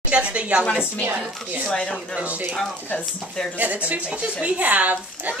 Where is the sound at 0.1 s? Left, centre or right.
Right.